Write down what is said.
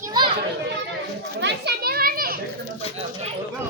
પૈસા દેવાને.